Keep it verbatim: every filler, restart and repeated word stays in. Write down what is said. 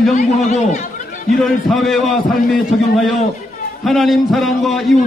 연구하고 이를 사회와 삶에 적용하여 하나님 사랑과 이웃.